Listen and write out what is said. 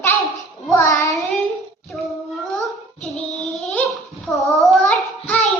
Time 1, 2, 3, 4, 5.